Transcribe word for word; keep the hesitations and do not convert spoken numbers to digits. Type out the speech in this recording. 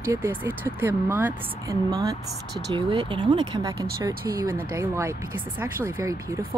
Did this. It took them months and months to do it, and I want to come back and show it to you in the daylight because it's actually very beautiful.